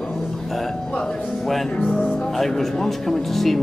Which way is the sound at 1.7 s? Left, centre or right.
Left.